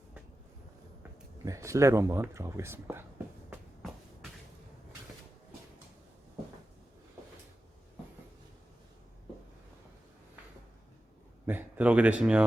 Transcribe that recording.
네, 실내로 한번 들어가 보겠습니다. 네, 들어오게 되시면.